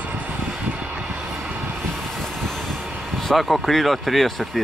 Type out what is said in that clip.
Vsako krilo 30 litrov.